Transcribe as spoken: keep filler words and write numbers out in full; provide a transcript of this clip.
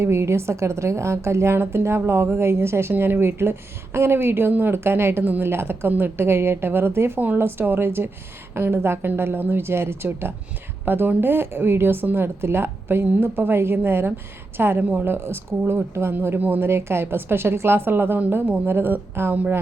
വീഡിയോസൊക്കെ എടുത്തിട്ട് ആ കല്യാണത്തിന്റെ ആ വ്ളോഗ് കഴിഞ്ഞ ശേഷം ഞാൻ വീട്ടിൽ അങ്ങനെ വീഡിയോ ഒന്നും എടുക്കാനായിട്ട് നിന്നില്ല. അതൊക്കെ ഒന്ന് ഇട്ട് കഴിയട്ടെ, വെറുതെ ഫോണിലെ സ്റ്റോറേജ് അങ്ങനെ ഇതാക്കണ്ടല്ലോ എന്ന് വിചാരിച്ചു കേട്ടോ. അപ്പം അതുകൊണ്ട് വീഡിയോസൊന്നും എടുത്തില്ല. അപ്പം ഇന്നിപ്പോൾ വൈകുന്നേരം ചാരമോള് സ്കൂൾ വിട്ട് വന്നു ഒരു മൂന്നരയൊക്കെ ആയപ്പോൾ, സ്പെഷ്യൽ ക്ലാസ് ഉള്ളതുകൊണ്ട് മൂന്നര ആകുമ്പോഴാണ്.